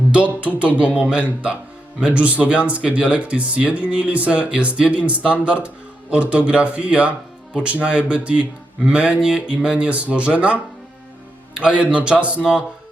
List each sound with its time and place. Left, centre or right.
0.1 s speech: right